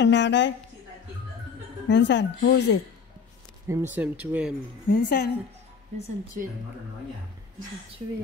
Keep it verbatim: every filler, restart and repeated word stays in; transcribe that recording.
Thằng nào đây? Vincent, who is it? Vincent Twim. Vincent. Vincent Chuyên. Nói đừng nói nhà. Vincent.